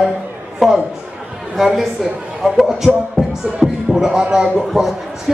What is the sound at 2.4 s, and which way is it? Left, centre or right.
Speech, centre.